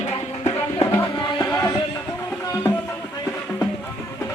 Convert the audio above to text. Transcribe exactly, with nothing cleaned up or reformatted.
వేళ్ళకు ఉన్న గోళ్ళను సైతము.